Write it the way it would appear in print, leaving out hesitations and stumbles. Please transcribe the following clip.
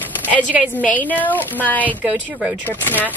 As you guys may know, my go-to road trip snack